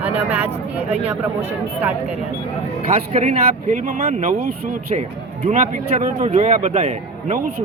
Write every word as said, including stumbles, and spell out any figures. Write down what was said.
અને અમે આજથી અહીંયા પ્રમોશન સ્ટાર્ટ કર્યા છે. ખાસ કરીને આ ફિલ્મમાં નવું શું છે? જૂના પિક્ચરો તો જોયા બધાએ, નવું શું?